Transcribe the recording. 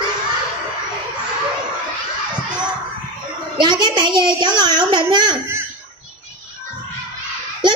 Rồi các bạn về chỗ ngồi ổn định ha.